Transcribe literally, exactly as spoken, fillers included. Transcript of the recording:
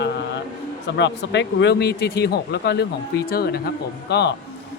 สำหรับสเปค Realme จี ที หก แล้วก็เรื่องของฟีเจอร์นะครับผมก็